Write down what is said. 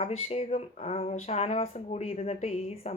അഭിഷേകും ഷാനവാസും കൂടി ഇരുന്നിട്ട് ഈ